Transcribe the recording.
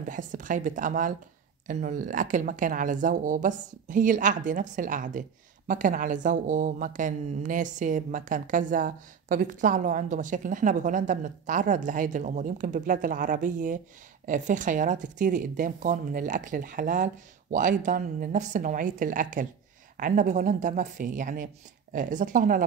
بحس بخيبة أمل إنه الأكل ما كان على ذوقه، بس هي القعدة نفس القعدة، ما كان على ذوقه، ما كان مناسب، ما كان كذا، فبيطلع له عنده مشاكل. نحن بهولندا بنتعرض لهيدي الأمور، يمكن ببلاد العربية في خيارات كتيرة قدامكم من الأكل الحلال وأيضا من نفس نوعية الأكل. عنا بهولندا ما في، يعني إذا طلعنا.